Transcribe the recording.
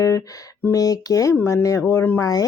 মেয়েকে, মানে ওর মায়ে।